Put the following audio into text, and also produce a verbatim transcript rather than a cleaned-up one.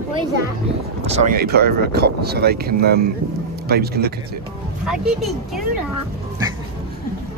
What is that? Something that you put over a cot so they can, um, babies can look at it. How did they do that?